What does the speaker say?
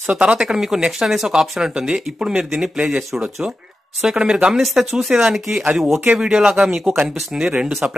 So తర్వాత ఇక్కడ మీకు నెక్స్ట్ అనేసి ఒక ఆప్షన్ ఉంటుంది. ఇప్పుడు మీరు దీన్ని ప్లే చేసి చూడొచ్చు. సో ఇక్కడ మీరు గమనిస్తే చూసేదానికి అది ఒకే వీడియో లాగా మీకు కనిపిస్తుంది, రెండు సపరేట్.